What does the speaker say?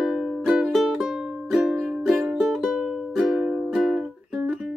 (no speech)